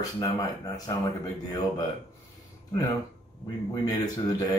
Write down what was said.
And that might not sound like a big deal, but you know, we made it through the day.